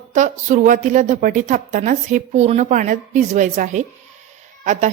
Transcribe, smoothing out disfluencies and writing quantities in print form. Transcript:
तर सुरुवातीला धपाटे थापतानाच हे पूर्ण पाण्यात भिजवायचं आहे. आता.